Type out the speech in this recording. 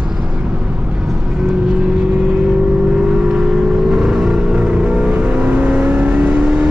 (no speech)